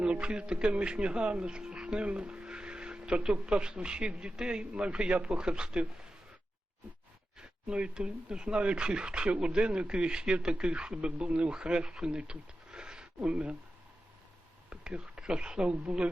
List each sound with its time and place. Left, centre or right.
0.0 s speech: right
4.6 s speech: right
8.0 s speech: right
12.0 s a sound: right
13.2 s speech: right
14.7 s a sound: right
15.2 s speech: right